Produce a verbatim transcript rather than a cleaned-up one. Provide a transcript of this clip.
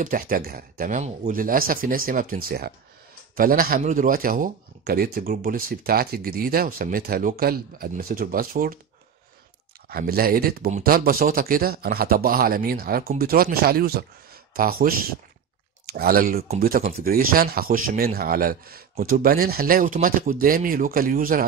بتحتاجها، تمام، وللأسف في ناس ياما بتنساها. فاللي أنا هعمله دلوقتي اهو، create ال group policy بتاعتي الجديدة وسميتها local administrator password، هعمل لها edit بمنتهى البساطة كده. أنا هطبقها على مين؟ على الكمبيوترات مش على ال user. فهخش على ال computer configuration، هخش منها على control panel، هنلاقي اوتوماتيك قدامي local user.